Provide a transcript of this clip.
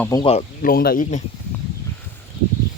ผมก็ลงได้อีกนี่